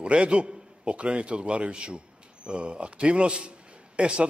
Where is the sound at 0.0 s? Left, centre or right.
Right.